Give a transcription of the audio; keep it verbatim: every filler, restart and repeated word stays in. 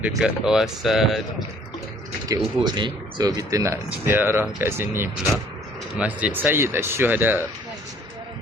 Dekat kawasan Bukit Uhud ni. So kita nak ziarah kat sini pula, Masjid Sayyid Asy-Syuhada.